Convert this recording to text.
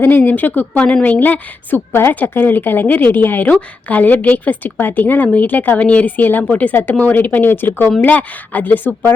15 நிமிஷம் குக் பண்ணணும்னு வைங்களேன், சூப்பராக சக்கரவள்ளி கிழங்கு ரெடி ஆயிரும். காலையில் பிரேக்ஃபாஸ்ட்டுக்கு பார்த்தீங்கன்னா நம்ம வீட்டில் கவனி அரிசி எல்லாம் போட்டு சத்து மாவு ரெடி பண்ணி வச்சுருக்கோம்ல, அதில் சூப்பராக.